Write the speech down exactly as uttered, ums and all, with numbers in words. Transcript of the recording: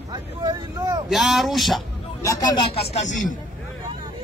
Ya Arusha ya kanda ya kaskazini.